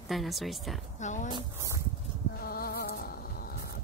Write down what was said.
Dinosaur is that? That one?